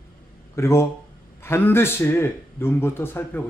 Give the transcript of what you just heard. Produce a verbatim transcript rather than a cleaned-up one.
그리고 반드시 눈부터 살펴보세요.